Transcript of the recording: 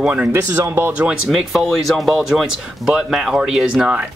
Wondering. This is on ball joints. Mick Foley's on ball joints, but Matt Hardy is not.